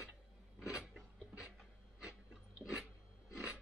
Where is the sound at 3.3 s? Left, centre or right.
Left.